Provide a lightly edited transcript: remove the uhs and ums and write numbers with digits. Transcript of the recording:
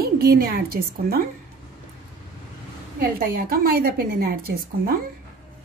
గీని add చేసుకుందాం. Melt అయ్యాక మైదా పిండిని యాడ్ చేసుకుందాం.